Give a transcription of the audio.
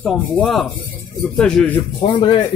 Voir. Comme ça, je prendrai.